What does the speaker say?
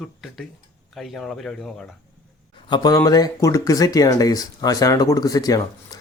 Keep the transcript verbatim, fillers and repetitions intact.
ചുട്ടിട്ട് കഴിക്കാനുള്ള പരിപാടി നോക്കാടാ. അപ്പോൾ നമ്മുടെ കുടുക്ക് സെറ്റ് ചെയ്യണം ഗൈസ്. ആശാനായിട്ട് കുടുക്ക് സെറ്റ് ചെയ്യണം.